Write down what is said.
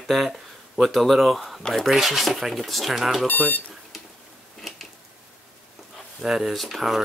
That with the little vibration. See if I can get this turned on real quick. That is power.